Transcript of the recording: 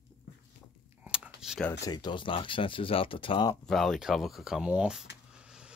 Just got to take those knock sensors out the top. Valley cover could come off.